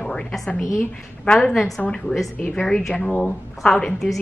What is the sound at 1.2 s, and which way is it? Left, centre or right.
A woman's voice, centre.